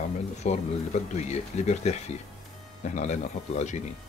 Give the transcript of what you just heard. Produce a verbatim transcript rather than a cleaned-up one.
يعمل form اللي بده اياه، اللي بيرتاح فيه. نحن علينا نحط العجينة.